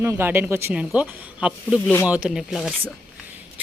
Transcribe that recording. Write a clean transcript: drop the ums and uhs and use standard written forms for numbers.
గార్డెన్కి వచ్చింది అనుకో, అప్పుడు బ్లూమ్ అవుతున్నాయి ఫ్లవర్స్.